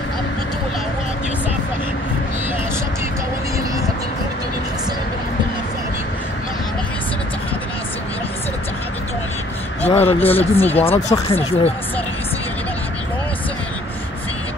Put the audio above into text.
البطولة ويصافح شقيق ولي العهد الأردني الحسين بن عبد الله الثاني مع رئيس الاتحاد الآسيوي، رئيس الاتحاد الدولي. ظاهر الليلة دي مباراة مسخنة شوية. الرئيسية لملعب لوسيل في.